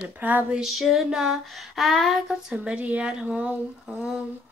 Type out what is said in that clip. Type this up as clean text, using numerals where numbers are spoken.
I probably should not. I got somebody at home, home.